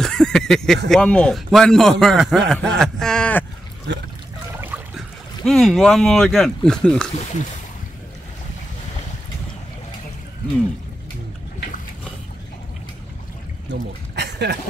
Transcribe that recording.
One more. One more. One more again. No more.